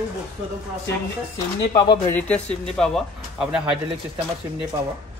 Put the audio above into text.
বস্তু একদম পূৰা। চিমনি পাব, ভেৰিটেজ চিমনি পাব আপোনাৰ, হাইড্ৰলিক চিষ্টেমৰ চিমনি পাব।